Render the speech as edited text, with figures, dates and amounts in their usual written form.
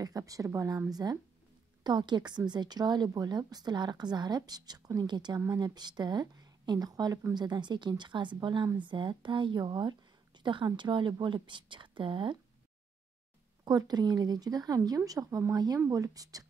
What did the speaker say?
Daqiqa pishirib olamiz. To keksimiz chiroyli bo'lib, ustilari qizarib pishib chiqqunigacha. Mana pishdi. Endi qolipimizdan sekin chiqazib olamiz. Tayyor. Juda ham chiroyli bo'lib pishib chiqdi. Ko'rib turganingizdek juda ham yumshoq va mayin bo'lib pishib chiqqan.